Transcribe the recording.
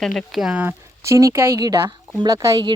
ಯಾಕಂದರೆ ಚೀನಿಕಾಯಿ ಗಿಡ, ಕುಂಬಳಕಾಯಿ ಗಿಡ.